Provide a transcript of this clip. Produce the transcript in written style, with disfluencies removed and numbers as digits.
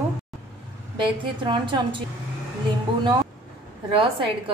2થી 3 ચમચી લીંબુનો રસ એડ.